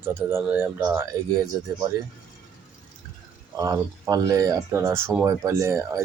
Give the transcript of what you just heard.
যাতে জানাই আমরা এগিয়ে যেতে পারি। আর পারলে আপনারা সময় পেলে।